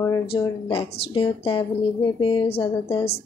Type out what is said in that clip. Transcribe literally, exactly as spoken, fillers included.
और जो next day होता है वलीमे पे ज़्यादातर।